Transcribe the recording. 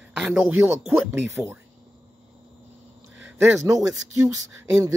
I know he'll equip me for it. There's no excuse in